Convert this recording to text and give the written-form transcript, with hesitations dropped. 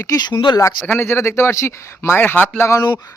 কি সুন্দর লাগছে। এখানে যেটা দেখতে পাচ্ছি মায়ের হাত লাগানো।